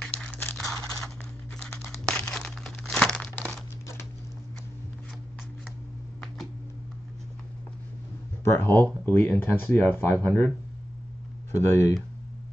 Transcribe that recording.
Brett Hull, Elite Intensity out of 500 for the